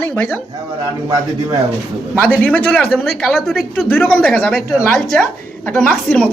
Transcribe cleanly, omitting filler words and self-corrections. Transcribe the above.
ভাইজান? হ্যাঁ ভাই, রানিং মাদি ডিমে অবস্থা ভাই। মাদি ডিমে চলে আসছে, মানে কালার দুটো একটু দুই রকম দেখা যাবে, একটু লালচা একটা মাক্সির মতো।